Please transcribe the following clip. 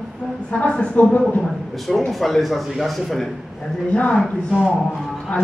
Ça va s'estomper automatiquement. Sorongo falle sasi ga sefene. Il y a des gens qui sont à